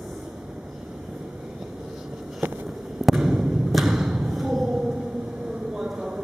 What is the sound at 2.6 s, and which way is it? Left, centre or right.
Thump, centre.